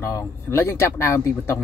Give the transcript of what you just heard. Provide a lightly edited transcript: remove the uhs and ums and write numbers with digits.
ដងឥឡូវយើងចាប់ដើមពីប៊ូតុង។